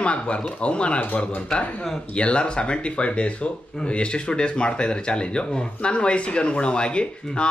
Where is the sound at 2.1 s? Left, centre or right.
Left.